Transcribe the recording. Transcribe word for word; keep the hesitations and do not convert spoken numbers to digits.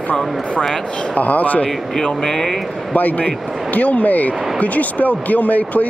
From France, uh-huh, by so Guillaumet. By made, Guillaumet. Could you spell Guillaumet, please?